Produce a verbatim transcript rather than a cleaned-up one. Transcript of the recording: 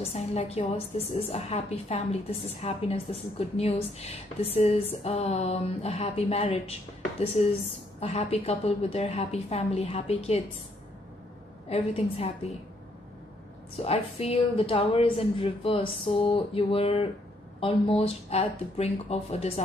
Sign like yours, this is a happy family. This is happiness. This is good news. This is um, a happy marriage. This is a happy couple with their happy family, happy kids. Everything's happy. So I feel the Tower is in reverse. So you were almost at the brink of a disaster.